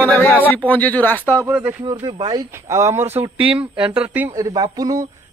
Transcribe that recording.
ଆମେ ଆସିକି ପହଞ୍ଚି ରାସ୍ତା ଉପରେ। ଦେଖିପାରୁଥିବେ ବାଇକ୍ ଆଉ ଆମର ସବୁ team, enter team. ଏଠି ବାପୁନୁ।